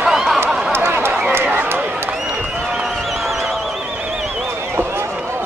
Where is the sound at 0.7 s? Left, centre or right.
Right.